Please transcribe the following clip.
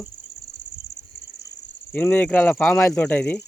8 ఎకరాల పామాయిల్ తోట ఇది.